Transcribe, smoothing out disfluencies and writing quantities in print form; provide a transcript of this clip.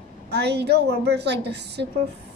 I know rubber's like the super.